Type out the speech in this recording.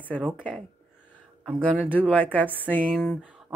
I said, okay, I'm going to do like I've seen